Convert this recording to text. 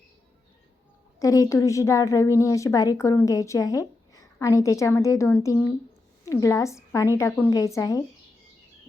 तर ही तुरीची डाळ रवीने अशी बारीक करून घ्यायची आहे आणि त्याच्यामध्ये 2-3 ग्लास पाणी टाकून घ्यायचं आहे.